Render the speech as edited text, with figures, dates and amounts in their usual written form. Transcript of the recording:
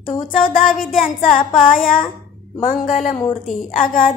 तू 14 विद्यांचा पाया, मंगलमूर्ती.